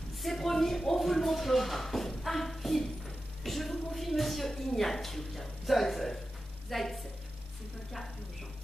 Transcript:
C'est promis, on vous le montrera. Ah, puis, je vous confie monsieur Ignatiuk. Zaitsev. Zaitsev, c'est un cas urgent.